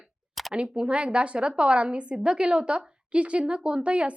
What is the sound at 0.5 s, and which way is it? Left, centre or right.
A woman's voice, right.